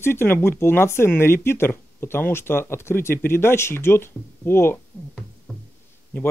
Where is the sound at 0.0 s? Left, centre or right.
Left.